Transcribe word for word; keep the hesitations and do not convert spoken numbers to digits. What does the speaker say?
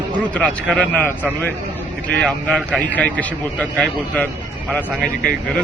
विकृत राजकारण अ, चालू आहे. तिथले आमदार काही काही कसे बोलतात, काय बोलतात, मला सांगायची काही गरज.